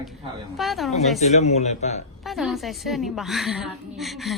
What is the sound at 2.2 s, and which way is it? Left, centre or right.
A woman's voice, centre.